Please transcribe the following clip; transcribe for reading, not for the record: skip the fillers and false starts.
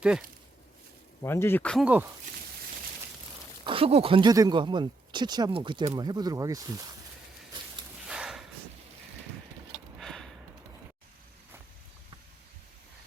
때 완전히 큰 거, 크고 건조된 거 한번 채취 한번 그때 한번 해보도록 하겠습니다.